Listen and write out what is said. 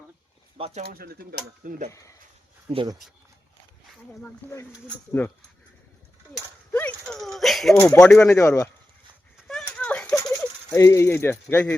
বাচ্চা মানুষ হলে তুমি দাও, তুমি দাও, দাও দাও। ও বডি বানাইতে পারবা। এইটা গাইস।